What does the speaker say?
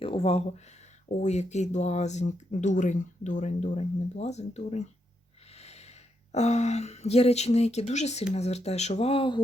Увагу. Ой, який блазень, дурень, дурень, дурень, не блазень, дурень. Є речі, на які дуже сильно звертаєш увагу.